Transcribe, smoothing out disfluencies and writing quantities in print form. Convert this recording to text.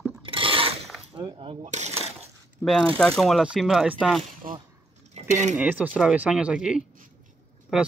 Agua. Vean acá cómo la cimbra está. Tienen estos travesaños aquí para